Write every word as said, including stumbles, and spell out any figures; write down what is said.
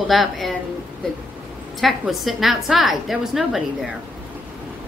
Up and the tech was sitting outside. There was nobody there.